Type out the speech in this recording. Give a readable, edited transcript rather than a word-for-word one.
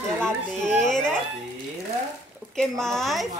Geladeira. Geladeira. O que mais?